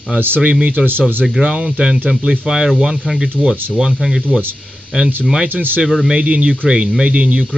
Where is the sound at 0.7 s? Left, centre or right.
Right.